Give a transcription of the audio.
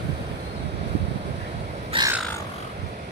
(no speech)